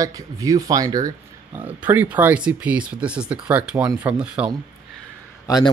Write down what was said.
Viewfinder, pretty pricey piece, but this is the correct one from the film. And then